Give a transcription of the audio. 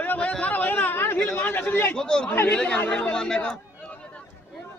Gogor duri keén goríbo mane ko.